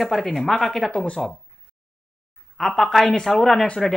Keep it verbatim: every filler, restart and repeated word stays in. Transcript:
Seperti ini, maka kita tunggu sob. Apakah ini saluran yang sudah